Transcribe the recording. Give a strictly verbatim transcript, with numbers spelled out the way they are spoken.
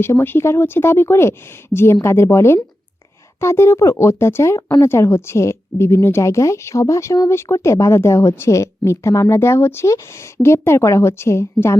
বৈষম্য শিকার হচ্ছে দাবি করে জি এম কাদের বলেন, তাদের উপর অত্যাচার অনাচার হচ্ছে, বিভিন্ন জায়গায় সভা সমাবেশ করতে বাধা দেওয়া হচ্ছে, মিথ্যা মামলা দেওয়া হচ্ছে, গ্রেপ্তার করা হচ্ছে, জামিন।